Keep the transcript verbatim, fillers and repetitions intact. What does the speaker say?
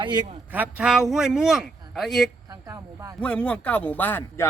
อีกครับชาวห้วยม่วงอะไรอีก ทั้งเก้าหมู่บ้าน ห้วยม่วงเก้าหมู่บ้านอย่า